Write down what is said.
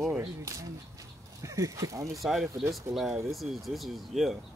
I'm excited for this collab. This is yeah.